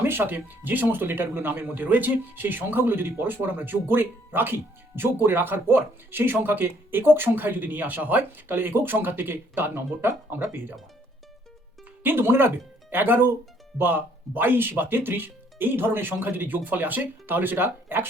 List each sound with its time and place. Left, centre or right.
0.0 s speech: right
12.0 s speech: right